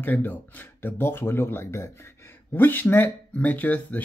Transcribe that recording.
Candle. The box will look like that. Wishnet matches the